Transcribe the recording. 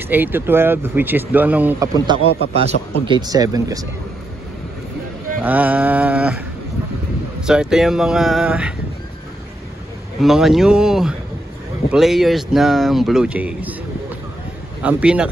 8 to 12, which is doon nung kapunta ko, papasok ko gate 7 kasi. So ito yung mga new players ng Blue Jays. Ang pinaka